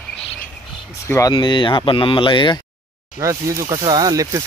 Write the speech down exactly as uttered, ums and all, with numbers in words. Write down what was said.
इसके बाद में ये यहाँ पर नंबर लगेगा। बस ये जो कचरा है ना लिफ्ट।